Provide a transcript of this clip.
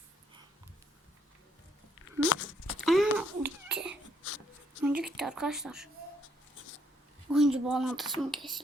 Hı? Aa, gitti. Oyuncu gitti arkadaşlar. Oyuncu bağlantısı mı kesildi?